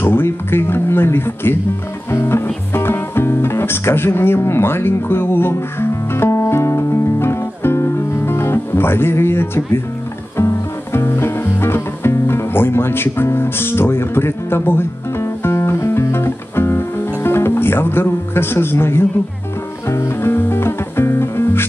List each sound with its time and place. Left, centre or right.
0.0 s speech: left
2.0 s music: left